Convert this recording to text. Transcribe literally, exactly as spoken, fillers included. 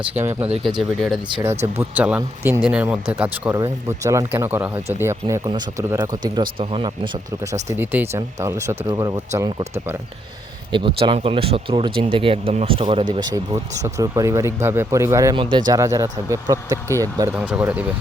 আজকে আমি আপনাদেরকে যে ভিডিওটা দিচ্ছি এটা হচ্ছে ভূত চালান। তিন দিনের মধ্যে কাজ করবে। ভূত চালান কেন করা হয়? যদি আপনি কোনো শত্রু দ্বারা ক্ষতিগ্রস্ত হন, আপনি শত্রুকে শাস্তি দিতেই চান, তাহলে শত্রুর উপরে ভূত চালান করতে পারেন। এই ভূত চালান করলে শত্রুর জিন্দেগি একদম নষ্ট করে দিবে সেই ভূত। শত্রুর পারিবারিকভাবে পরিবারের মধ্যে যারা যারা থাকবে প্রত্যেককেই একবার ধ্বংস করে দিবে।